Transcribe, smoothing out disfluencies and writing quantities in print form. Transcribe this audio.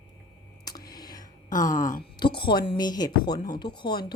ทุกคนมีเหตุผลของทุกคน